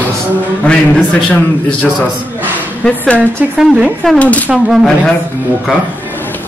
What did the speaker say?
I mean, this section is just us. Let's take some drinks and order some warm drinks. I'll have mocha.